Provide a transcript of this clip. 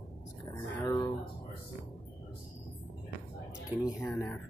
It's got an arrow. Guinea hen.